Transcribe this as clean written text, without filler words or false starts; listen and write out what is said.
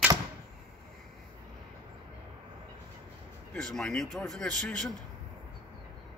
This is my new toy for this season.